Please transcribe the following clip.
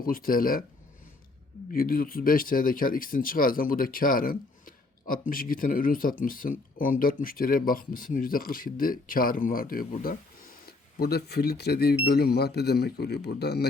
TL. 735 TL'de kar, ikisini çıkarsan burada karın 62 tane ürün satmışsın. 14 müşteriye bakmışsın. %47 karın var diyor burada. Burada filtre diye bir bölüm var. Ne demek oluyor burada?